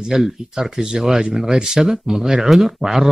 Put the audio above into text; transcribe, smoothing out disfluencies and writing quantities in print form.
وجل في ترك الزواج من غير سبب ومن غير عذر. وعن.